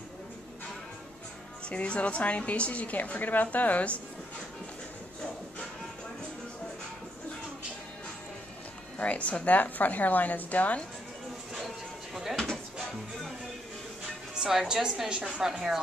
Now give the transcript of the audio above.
See these little tiny pieces? You can't forget about those. Alright, so that front hairline is done. We're good? So I've just finished her front hairline.